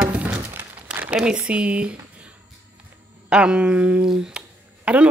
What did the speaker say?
Let me see. I don't know.